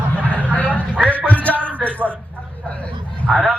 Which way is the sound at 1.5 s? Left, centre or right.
Right.